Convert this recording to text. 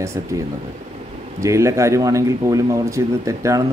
Accept ചെയ്യുന്നത്. ജയിലിലെ കാര്യമാണെങ്കിൽ പോലും അവർ ചെയ്തത് തെറ്റാണെന്ന്.